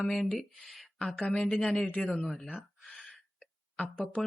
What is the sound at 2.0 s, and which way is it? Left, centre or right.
Speech, centre.